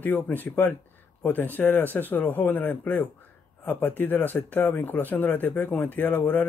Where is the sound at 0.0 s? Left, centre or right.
Left.